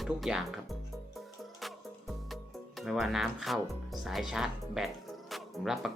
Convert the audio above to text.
ทุกอย่างครับ ไม่ว่าน้ำเข้าสายชาร์จแบตผมรับประ